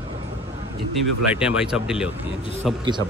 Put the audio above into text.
जितनी भी फ्लाइटें हैं भाई सब डिले होती हैं, सब की सब।